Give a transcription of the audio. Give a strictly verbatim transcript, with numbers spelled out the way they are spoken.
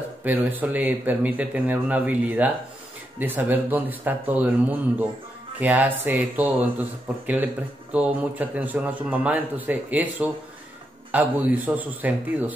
Pero eso le permite tener una habilidad de saber dónde está todo el mundo, qué hace todo. Entonces, porque le prestó mucha atención a su mamá, entonces eso agudizó sus sentidos.